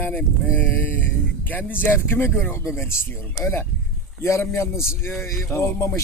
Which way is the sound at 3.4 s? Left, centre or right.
Left.